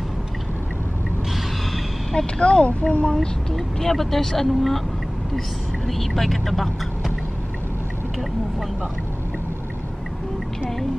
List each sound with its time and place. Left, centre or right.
2.1 s speech: left
2.6 s speech: left
3.5 s speech: centre
5.9 s speech: centre